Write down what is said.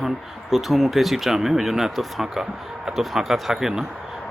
এখন প্রথম উঠেছি ট্রামে, ওই জন্য এত ফাঁকা, এত ফাঁকা থাকে না।